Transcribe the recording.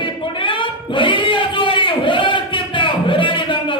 ವೈರಿಯ ಜೋಡಿ ಹೋರಾಡುತ್ತಿದ್ದ, ಹೋರಾಡಿದಂಗ.